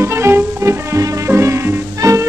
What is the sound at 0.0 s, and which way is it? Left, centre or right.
Music, right.